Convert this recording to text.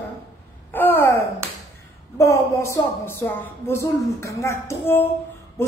Ah. Bon, bonsoir, bonsoir. Bozoluka nga trop.